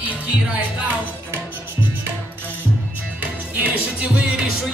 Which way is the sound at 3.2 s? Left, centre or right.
Centre.